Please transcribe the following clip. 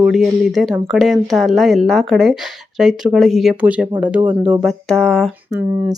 ರೂಢಿಯಲ್ಲಿದೆ. ನಮ್ಮ ಕಡೆ ಅಂತ ಅಲ್ಲ, ಎಲ್ಲ ಕಡೆ ರೈತರುಗಳು ಹೀಗೆ ಪೂಜೆ ಮಾಡೋದು. ಒಂದು ಭತ್ತ.